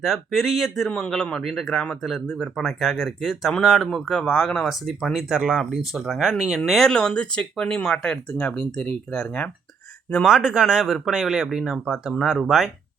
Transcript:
பெரிய திருமங்கலம் அப்படின்ற கிராமத்திலேருந்து விற்பனைக்காக இருக்குது. தமிழ்நாடு முழுக்க வாகன வசதி பண்ணி தரலாம் அப்படின்னு சொல்கிறாங்க. நீங்கள் நேரில் வந்து செக் பண்ணி மாட்டை எடுத்துங்க அப்படின்னு தெரிவிக்கிறாருங்க. இந்த மாட்டுக்கான விற்பனை விலை அப்படின்னு நம்ம பார்த்தோம்னா ரூபாய்